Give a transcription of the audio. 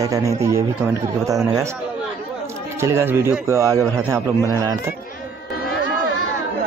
क्या नहीं, तो ये भी कमेंट करके बता देना गाइस। चलिए गाइस वीडियो को आगे बढ़ाते हैं, आप लोग बने रहना तक।